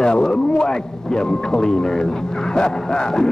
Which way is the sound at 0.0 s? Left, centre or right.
Centre.